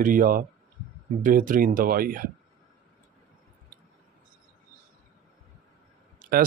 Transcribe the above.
बेहतरीन दवाई है।